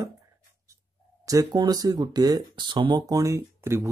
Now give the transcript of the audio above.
ଯେକୌଣସି ଗୋଟିଏ ସମକୋଣୀ ତ୍ରିଭୁଜ।